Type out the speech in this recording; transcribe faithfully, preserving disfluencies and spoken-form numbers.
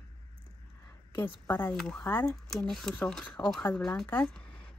Que es para dibujar. Tiene sus hojas blancas.